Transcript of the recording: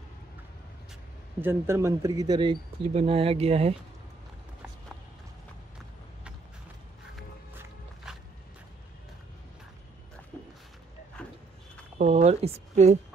जंतर मंतर की तरह कुछ बनाया गया है। और इस पे।